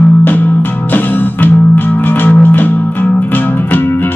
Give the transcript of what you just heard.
(no speech)